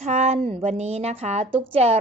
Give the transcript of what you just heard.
ท่านวันนี้นะคะ ตุ๊กจะ